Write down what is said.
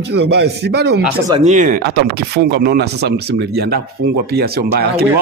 Mchezo baya, si bado mchezo. Sasa nyie hata mkifunga mnaona sasa si mlijiandaa kufungwa pia sio mbaya, lakini.